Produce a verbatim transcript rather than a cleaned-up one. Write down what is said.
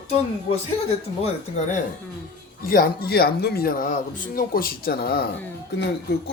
어떤 뭐 새가 됐든 뭐가 됐든 간에 음. 이게 암, 이게 암놈이잖아. 그럼 숫놈 꽃이 있잖아. 음. 근데 그.